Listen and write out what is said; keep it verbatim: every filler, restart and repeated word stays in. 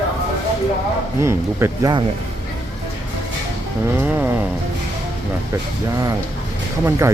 อืมดูเป็ดย่างอ่ะ อืม นะเป็ดย่างข้าวมันไก่